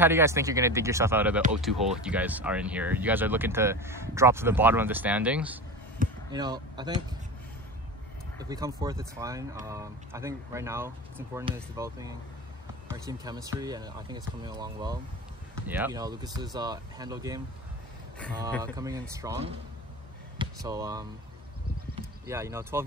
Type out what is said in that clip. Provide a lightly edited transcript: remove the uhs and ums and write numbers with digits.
How do you guys think you're going to dig yourself out of the 0-2 hole you guys are in here? You guys are looking to drop to the bottom of the standings. You know, I think if we come fourth, it's fine. I think right now what's important is developing our team chemistry, and I think it's coming along well. Yeah. You know, Lucas's handle game coming in strong. So, yeah, you know, 12